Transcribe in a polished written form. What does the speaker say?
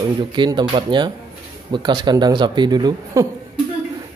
Tunjukin tempatnya, bekas kandang sapi dulu.